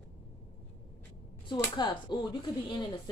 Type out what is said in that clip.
Two of Cups. Ooh, you could be ending a